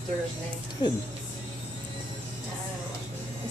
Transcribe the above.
Thursday. Good. Yeah, I gotta wash.